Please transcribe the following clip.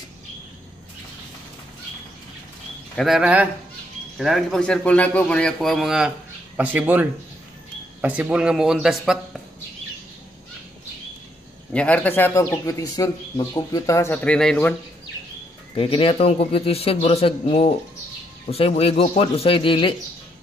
Kana ra ha. Kana ra pang circle nako mo ako ang mga possible. Possible nga mo on the spot. Nya arta sa ato ang computation, mag-compute ha sa 391. Kay kini ato ang computation bura sa mo usay mo igo pod, usay dili.